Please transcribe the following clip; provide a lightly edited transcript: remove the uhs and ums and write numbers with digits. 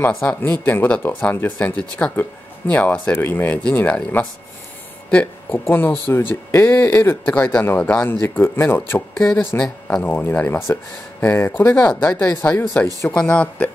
2.5だと30センチ近くに合わせるイメージになります。で、ここの数字 AL って書いてあるのが眼軸、目の直径ですね、になります。これがだいたい左右差一緒かなって。